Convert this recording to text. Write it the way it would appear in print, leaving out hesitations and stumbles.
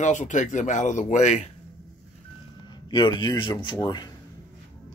Also take them out of the way, you know, to use them for.